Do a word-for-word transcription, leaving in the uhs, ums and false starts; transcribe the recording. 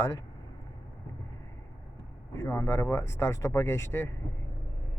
Şu anda araba start stop'a geçti.